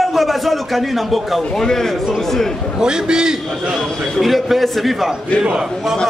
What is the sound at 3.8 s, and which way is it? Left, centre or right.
A man's voice, centre.